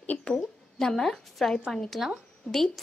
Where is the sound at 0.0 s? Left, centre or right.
Left.